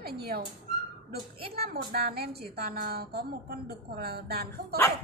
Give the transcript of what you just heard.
Là nhiều. Đực ít lắm, một đàn em chỉ toàn là có một con đực hoặc là đàn không có một.